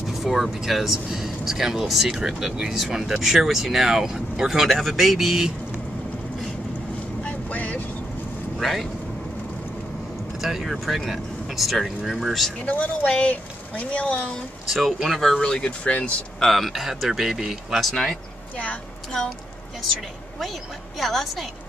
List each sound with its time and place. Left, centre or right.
0.1 s speech: centre
2.8 s speech: centre
7.2 s vehicle: left
8.5 s speech: centre
10.4 s speech: centre
12.6 s speech: left
14.7 s speech: centre; by 16.1 s left
16.3 s speech: centre
21.0 s speech: centre